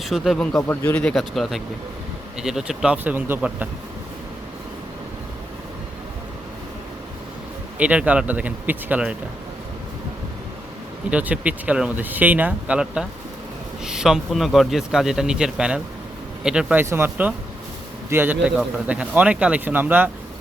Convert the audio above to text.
সুতো এবং কপার জরি দিয়ে কাজ করা থাকবে। এই যেটা হচ্ছে টপস এবং দোপাট্টা। এটার কালারটা দেখেন, পিচ কালার। এটা হচ্ছে পিচ কালারের মধ্যে, সেই না কালারটা, সম্পূর্ণ গর্জিয়াস কাজ। এটা নিচের প্যানেল। এটার প্রাইসও মাত্র 2000 টাকা অফার। দেখেন অনেক কালেকশন আমরা।